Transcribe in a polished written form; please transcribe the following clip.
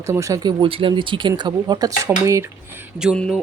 কর্তামশাইকে বলছিলাম যে চিকেন খাবো, হঠাৎ সময়ের জন্য।